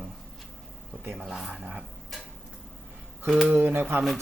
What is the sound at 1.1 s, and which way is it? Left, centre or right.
Speech, centre.